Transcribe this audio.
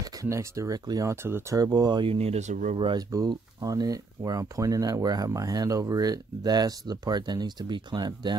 It connects directly onto the turbo. All you need is a rubberized boot on it. Where I'm pointing at, where I have my hand over it, that's the part that needs to be clamped down.